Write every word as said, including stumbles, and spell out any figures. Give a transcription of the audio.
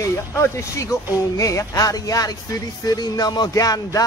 어제 쉬고 옹해야 아리아리 스리스리 넘어간다.